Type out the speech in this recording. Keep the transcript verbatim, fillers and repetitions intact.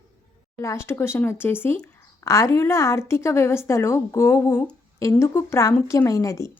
Last question వచ్చేసి, ఆర్యుల ఆర్థిక వ్యవస్థలో గోవు ఎందుకు ప్రాముఖ్యమైనది?